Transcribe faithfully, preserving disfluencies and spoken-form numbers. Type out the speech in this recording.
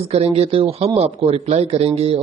करेंगे तो हम आपको रिप्लाई करेंगे।